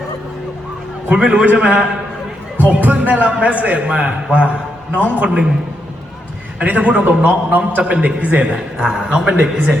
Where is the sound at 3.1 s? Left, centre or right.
Right.